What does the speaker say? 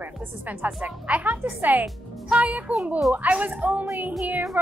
This is fantastic. I have to say, Payakumbuh, I was only here for